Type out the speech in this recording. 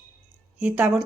हे ताबडतोब.